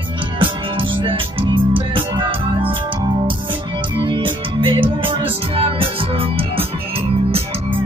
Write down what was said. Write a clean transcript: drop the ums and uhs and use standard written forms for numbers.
Can't reach that deep and lost. Baby, wanna stop me something.